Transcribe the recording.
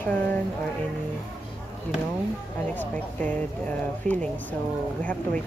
Or any unexpected feelings. So we have to wait.